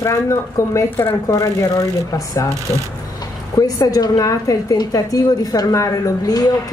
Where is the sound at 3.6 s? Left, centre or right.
Left.